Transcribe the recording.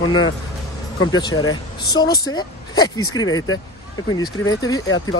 Con piacere, solo se vi iscrivete. E quindi iscrivetevi e attivate.